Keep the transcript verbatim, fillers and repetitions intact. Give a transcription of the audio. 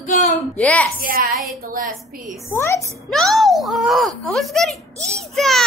Gum. Yes. Yeah, I ate the last piece. What? No! Uh, I was gonna eat that!